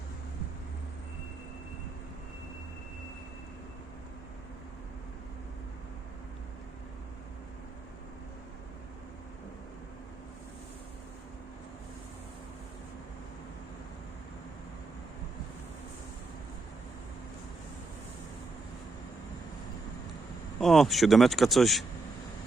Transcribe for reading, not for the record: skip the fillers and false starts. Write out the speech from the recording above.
O, siódemeczka coś.